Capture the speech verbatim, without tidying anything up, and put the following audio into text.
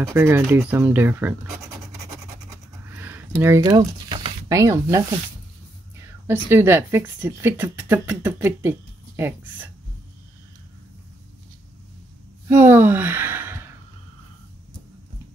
I figured I'd do something different. And there you go. Bam, nothing. Let's do that fix it, fifty, fifty, fifty X. Oh.